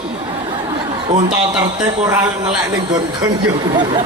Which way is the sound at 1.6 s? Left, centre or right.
Centre.